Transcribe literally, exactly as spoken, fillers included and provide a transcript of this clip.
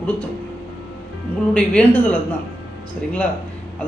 கொடுத்துரும். உங்களுடைய வேண்டுதல் அதுதான், சரிங்களா?